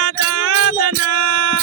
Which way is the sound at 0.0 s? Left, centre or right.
Right.